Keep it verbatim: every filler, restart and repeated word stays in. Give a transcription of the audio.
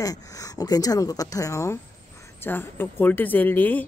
어, 괜찮은 것 같아요. 자, 요 골드 젤리.